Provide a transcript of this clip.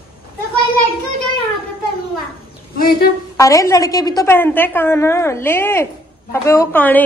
तो कोई लड़की जो यहाँ पे पहनूंगा। वही तो। अरे लड़के भी तो पहनते हैं काना ले। अबे वो काने।